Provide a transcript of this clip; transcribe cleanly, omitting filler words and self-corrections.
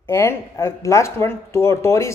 And last one, tori.